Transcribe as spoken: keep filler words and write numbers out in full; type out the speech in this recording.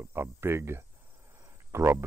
A big grub.